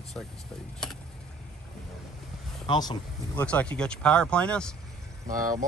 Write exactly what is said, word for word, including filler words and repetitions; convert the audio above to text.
Second stage. Awesome. Looks like you got your power planus. My